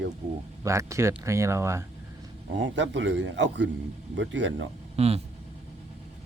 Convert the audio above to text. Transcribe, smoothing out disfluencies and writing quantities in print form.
ยวกู บากเชิดพ่อใหญ่เราว่า ของสัปเหร่อยังเอาขึ้นเบิดเทือนเนาะ